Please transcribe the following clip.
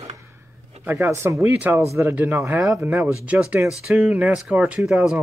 I got some Wii titles that I did not have, and that was Just Dance 2, NASCAR 2011,